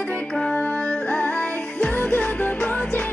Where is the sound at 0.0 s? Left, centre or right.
Left.